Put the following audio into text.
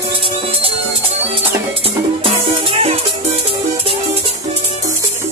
(no speech)